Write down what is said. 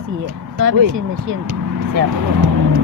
สิซอยเป็นชิ้นเป็นชิ้น แซ่บ